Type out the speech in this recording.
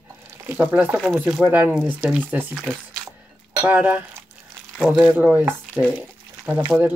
Los aplasto como si fueran bistecitos para poderlo,